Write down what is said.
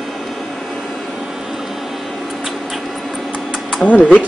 Oh, det er.